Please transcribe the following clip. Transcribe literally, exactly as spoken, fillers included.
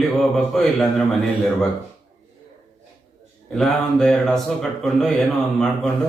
ಹೋಗ್ಬೇಕು, ಇಲ್ಲಾಂದ್ರೆ ಮನೆಯಲ್ಲಿ ಇರ್ಬೇಕು. ಇಲ್ಲ ಒಂದು ಎರಡು ಹಸು ಕಟ್ಕೊಂಡು ಏನೋ ಒಂದು ಮಾಡ್ಕೊಂಡು.